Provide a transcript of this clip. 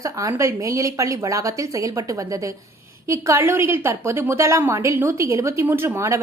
ஆண்கள் மேல்நிலைப்பள்ளி வளாகத்தில் செயல்பட்டு வந்தது. இக்கல்லூரியில் தற்போது முதலாம் ஆண்டில் 173 மாணவர்கள்.